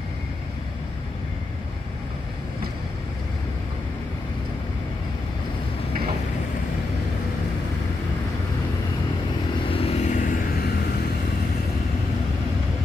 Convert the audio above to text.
(no speech)